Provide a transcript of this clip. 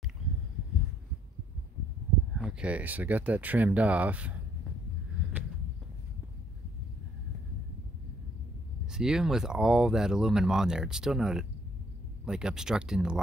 Okay, so I got that trimmed off. So even with all that aluminum on there, it's still not like obstructing the